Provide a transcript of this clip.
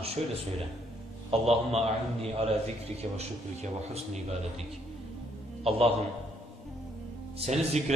Şöyle söyle. Allahümme a'inni ala zikrike ve şükrike ve husni ibadetik. Allah'ım, seni.